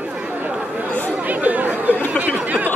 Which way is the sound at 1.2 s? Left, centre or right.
Right.